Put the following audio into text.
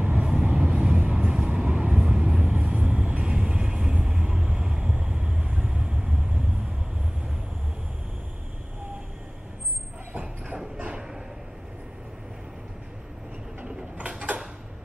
(no speech)